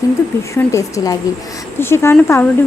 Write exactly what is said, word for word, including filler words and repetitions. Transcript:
কিন্তু ভীষণ টেস্টি লাগে। তো সে কারণে পাউরুটি।